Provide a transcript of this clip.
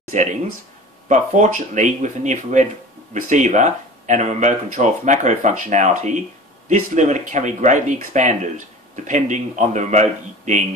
Settings, but fortunately with an infrared receiver and a remote control for macro functionality, this limit can be greatly expanded depending on the remote being